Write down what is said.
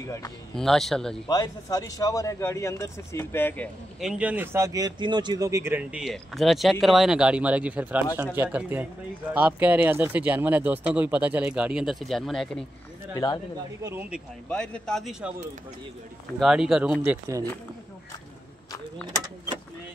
गाड़ी है। माशाल्लाह जी। बाहर से सारी शावर है गाड़ी, अंदर से सील पैक है। इंजन, हिस्सा, गियर, तीनों चीज़ों की गारंटी है। ज़रा चेक करवाए ना गाड़ी मलिक जी, फिर front front check करते हैं। आप कह रहे हैं अंदर से जेन्युइन है, दोस्तों को भी पता चले गाड़ी अंदर से जेन्युइन है कि नहीं। फिलहाल गाड़ी का रूम दिखाएं, बाहर से ताज़ी शावर हुई पड़ी है गाड़ी। गाड़ी का रूम देखते हैं जी।